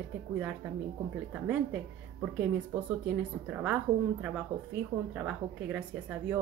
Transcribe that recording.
Que cuidar también completamente, porque mi esposo tiene su trabajo, un trabajo fijo, un trabajo que gracias a Dios.